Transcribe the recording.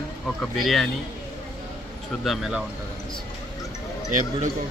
ఒక బిర్యానీ చూద్దాం ఎలా ఉంటుంది అనేసి. ఎప్పుడు.